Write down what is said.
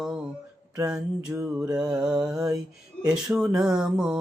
প্রাণ জুড়াই, এসো না।